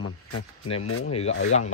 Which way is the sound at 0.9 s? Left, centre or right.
Left.